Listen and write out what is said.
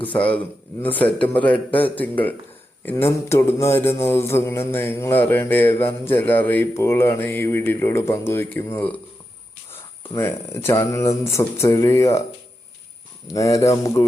സ്വാഗതം. ഇന്ന് സെപ്റ്റംബർ 8 തിങ്കൾ. ഇന്നും തുടർന്ന് വരുന്ന ദിവസങ്ങളിൽ നിങ്ങൾ അറിയേണ്ട ഏതാനും ചില അറിയിപ്പുകളാണ് ഈ വീഡിയോയിലൂടെ പങ്കുവയ്ക്കുന്നത്. പിന്നെ ചാനലൊന്ന് സബ്സ്ക്രൈബ് ചെയ്യുക. നേരെ നമുക്ക്.